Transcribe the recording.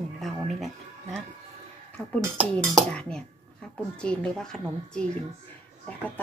เรานี่แหละนะ ข้าวปุ้นจีนจ้ะเนี่ยข้าวปุ้นจีนหรือว่าขนมจีน แล้วก็